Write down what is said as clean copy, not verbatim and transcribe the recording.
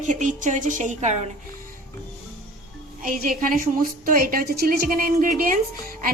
খেতে ইচ্ছে হয়েছে সেই কারণে। এই যে এখানে সমস্ত, এটা হচ্ছে chilli chicken ingredients.